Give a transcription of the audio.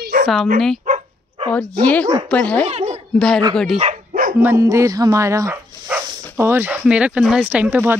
सामने, और ये ऊपर है भैरवगढ़ी मंदिर हमारा। और मेरा कंधा इस टाइम पे बहुत